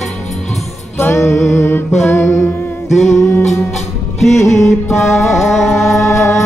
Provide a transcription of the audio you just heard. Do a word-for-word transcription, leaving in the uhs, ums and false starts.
पल पल दिल की।